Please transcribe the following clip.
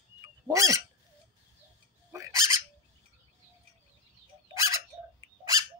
What? What?